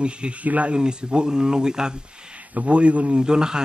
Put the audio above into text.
Ni kila iko ni se vo iko na noqu itavi. E vo iko ni dua na ka.